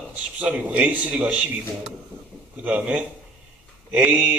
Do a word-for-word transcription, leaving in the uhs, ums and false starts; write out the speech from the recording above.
십삼이고 에이쓰리가 십이고 그 다음에 A.